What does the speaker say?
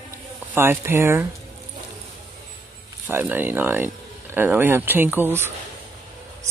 5 pair, $5.99. And then we have Tinkles.